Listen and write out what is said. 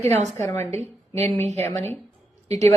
నమస్కారం అండి. నేను మీ హేమని. ఇటీవల